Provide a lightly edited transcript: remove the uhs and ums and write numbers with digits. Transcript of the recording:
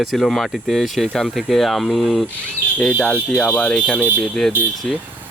ছিল মাটিতে, সেইখান থেকে আমি এই ডালটি আবার এখানে বেঁধে দিয়েছি।